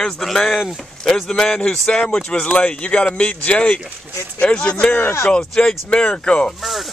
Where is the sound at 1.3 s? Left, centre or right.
Centre.